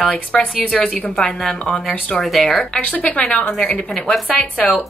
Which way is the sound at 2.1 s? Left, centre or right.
Centre.